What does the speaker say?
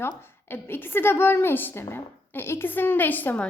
İkisi de bölme işlemi. İkisinin de işlem.